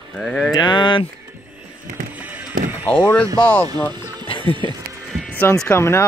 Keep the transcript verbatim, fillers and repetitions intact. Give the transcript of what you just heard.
Hey, hey, Done. Hey. Hold his balls nuts. Sun's coming up.